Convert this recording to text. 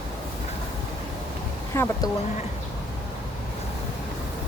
5 ประตูนะฮะ